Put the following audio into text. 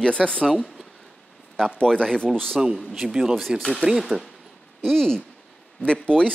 De exceção, após a Revolução de 1930 e depois.